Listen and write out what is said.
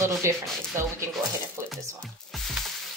Little differently. So we can go ahead and flip this one.